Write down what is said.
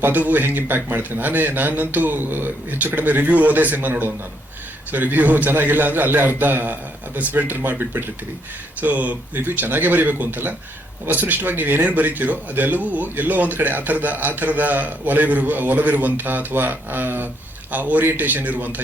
ಪದವು ಹೆಂಗೆ ಇಂಪ್ಯಾಕ್ಟ್ ಮಾಡುತ್ತೆ. ನಾನಂತೂ ಹೆಚ್ಚು ಕಡಿಮೆ ರಿವ್ಯೂ ಓದೇ ಸಿನಿಮಾ ನೋಡೋನು ನಾನು. ಸೊ ರಿವ್ಯೂ ಚೆನ್ನಾಗಿಲ್ಲ ಅಂದ್ರೆ ಅಲ್ಲೇ ಅರ್ಧ ಅದನ್ನ ಫಿಲ್ಟರ್ ಮಾಡಿ ಬಿಟ್ಬಿಟ್ಟಿರ್ತೀವಿ. ಸೊ ರಿವ್ಯೂ ಚೆನ್ನಾಗೇ ಬರೀಬೇಕು ಅಂತಲ್ಲ, ವಸ್ತುನಿಷ್ಠವಾಗಿ ನೀವು ಏನೇನು ಬರೀತೀರೋ ಅದೆಲ್ಲವೂ ಎಲ್ಲೋ ಒಂದು ಕಡೆ ಆ ಥರದ ಒಲವಿರುವಂಥ ಅಥವಾ ಆ ಓರಿಯಂಟೇಷನ್ ಇರುವಂಥ.